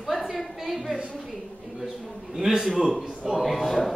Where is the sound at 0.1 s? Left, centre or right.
Centre.